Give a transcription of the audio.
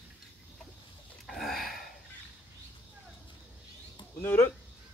오늘은